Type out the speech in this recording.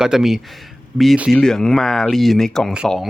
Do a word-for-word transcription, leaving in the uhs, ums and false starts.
ก็จะมี B สีเหลืองมารีในกล่อง สอง